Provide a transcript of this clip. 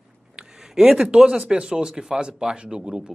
Entre todas as pessoas que fazem parte do grupo